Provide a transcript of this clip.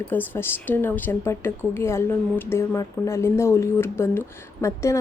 Because first ನಾವು ಚನ್ನಪಟ್ಟಣಕ್ಕೆ ಹೋಗಿ ಅಲ್ಲೊಂದು ಮೂರು ದೇವ್ರು ಮಾಡಿಕೊಂಡು ಅಲ್ಲಿಂದ ಹುಲಿಯೂರಿಗೆ ಬಂದು ಮತ್ತೆ.